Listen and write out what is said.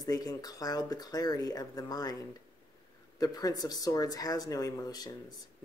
They can cloud the clarity of the mind. The Prince of Swords has no emotions.